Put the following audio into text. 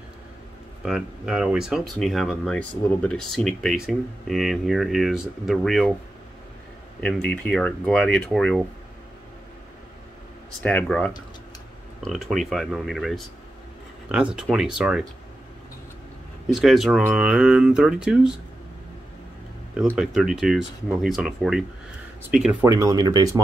But that always helps when you have a nice little bit of scenic basing. And here is the real MVP, our gladiatorial Stabgrot on a 25mm base. That's a 20, sorry. These guys are on 32s? They look like 32s. Well, he's on a 40. Speaking of 40mm base